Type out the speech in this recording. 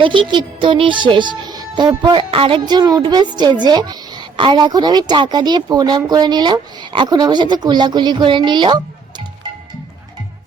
দেখি কীর্তনই শেষ। তারপর আরেকজন উঠবে স্টেজে। আর এখন আমি টাকা দিয়ে প্রণাম করে নিলাম। এখন আমার সাথে কুলাকুলি করে নিল।